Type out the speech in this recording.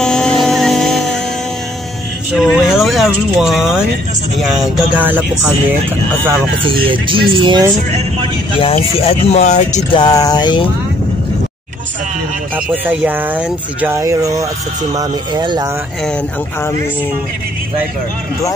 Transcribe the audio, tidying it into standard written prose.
So, hello everyone. Ayan, gagala po kami. Kasama ko si Jean. Ayan, si Edmar, Juday. Tapos ayan, si Jairo at si Mami Ella and ang aming driver.